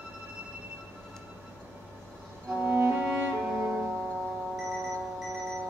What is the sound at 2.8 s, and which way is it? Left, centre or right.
Music, right.